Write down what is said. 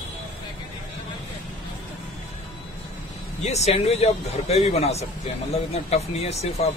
ये सैंडविच आप घर पे भी बना सकते हैं, मतलब इतना टफ नहीं है। सिर्फ आप